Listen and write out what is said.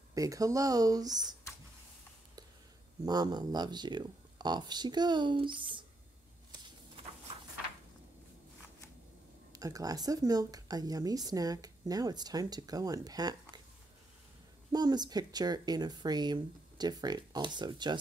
Big hellos. Mama loves you. Off she goes. A glass of milk, a yummy snack. Now it's time to go unpack. Mama's picture in a frame, different also just.